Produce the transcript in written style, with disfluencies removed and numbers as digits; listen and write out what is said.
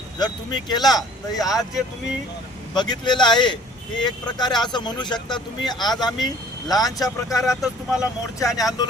जर तुम्ही केला तर आज जे तुम्ही बघितलेलं आहे ते एक प्रकारे असं म्हणू शकता तुम्ही, आज आम्ही लहानशा प्रकारातच तुम्हाला मोर्चा आणि आंदोलन.